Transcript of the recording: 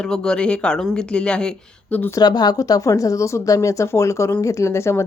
सर्व गरे हे काढून घेतलेले आहे. जो दुसरा भाग होता फणसाचा तो सुद्धा मी याचा फोल्ड करून घेतला. त्याच्यामध्ये.